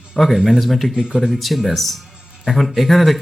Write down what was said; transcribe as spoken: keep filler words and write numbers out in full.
ওকে, ম্যানেজমেন্টে ক্লিক করে দিচ্ছি, ব্যাস। এখন এখানে।